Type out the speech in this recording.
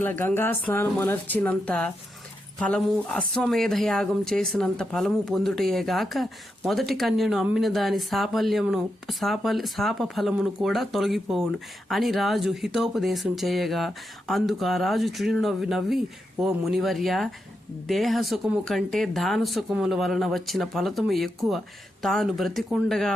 గంగా స్నానమునర్చినంత ఫలము, అశ్వమేధయాగం చేసినంత ఫలము పొందుటయేగాక మొదటి కన్యను అమ్మిన దాని శాప ఫలమును కూడా తొలగిపోవును అని రాజు హితోపదేశం చేయగా, అందుకు ఆ రాజు చిరునవ్వు నవ్వి, ఓ మునివర్య, దేహ సుఖము కంటే దాన సుఖముల వలన వచ్చిన ఫలితము ఎక్కువ. తాను బ్రతికుండగా.